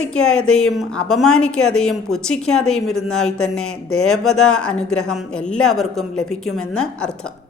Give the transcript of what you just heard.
പരിഹസിക്കാതെയും അപമാനിക്കാതെയും പുച്ഛിക്കാതെയും ഇരുന്നാൽ തന്നെ ദേവതാ അനുഗ്രഹം എല്ലാവർക്കും ലഭിക്കുമെന്ന് അർത്ഥം.